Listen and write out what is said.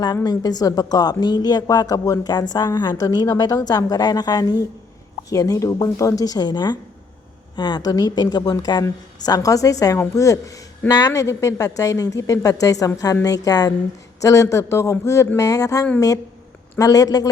รั้งหนึ่งเป็นส่วนประกอบนี้เรียกว่ากระบวนการสร้างอาหารตัวนี้เราไม่ต้องจำก็ได้นะคะอันนี้เขียนให้ดูเบื้องต้นเฉยๆนะ ตัวนี้เป็นกระบวนการสังเคราะห์แสงของพืช น้ำเนี่ยจึงเป็นปัจจัยหนึ่งที่เป็นปัจจัยสำคัญในการเจริญเติบโตของพืชแม้กระทั่งเมล็ดเล็ก